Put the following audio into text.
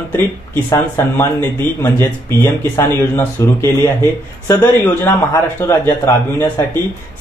किसान सन्मान निधी म्हणजेच PM किसान योजना सुरू केली आहे. सदर योजना महाराष्ट्र राज्यात राबविण्यासाठी.